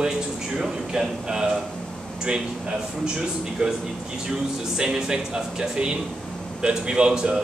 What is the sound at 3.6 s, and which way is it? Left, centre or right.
Speech, right.